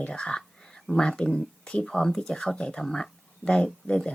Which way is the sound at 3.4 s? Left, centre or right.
Left.